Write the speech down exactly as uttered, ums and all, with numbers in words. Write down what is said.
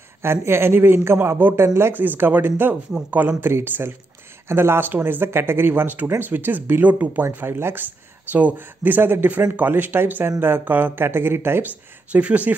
And anyway, income above ten lakhs is covered in the column three itself. And the last one is the category one students, which is below two point five lakhs. So these are the different college types and, uh, category types. So if you see